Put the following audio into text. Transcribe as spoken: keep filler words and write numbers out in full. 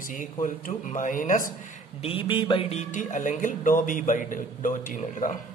Equal to minus d B by d t അല്ലെങ്കിൽ doh B by doh t എന്ന് എഴുതാം.